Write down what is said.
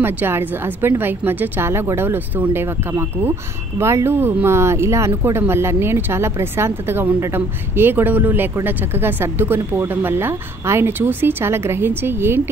మధ్య husband wife మధ్య చాలా గొడవలు వస్తూ ఉండేవక్క మాకు. వాళ్ళు ఇలా అనుకోవడం వల్ల నేను చాలా ప్రశాంతతగా ఉండటం, ఏ గొడవలు లేకుండా చక్కగా సర్దుకొని పోవడం వల్ల ఆయన చూసి చాలా గ్రహించి ఏంటి.